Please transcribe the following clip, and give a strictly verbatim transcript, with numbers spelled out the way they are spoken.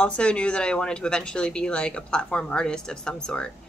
Also knew that I wanted to eventually be like a platform artist of some sort.